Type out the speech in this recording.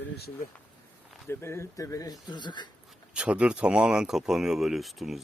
İçinde debelenip debelenip durduk. Çadır tamamen kapanıyor böyle üstümüzde.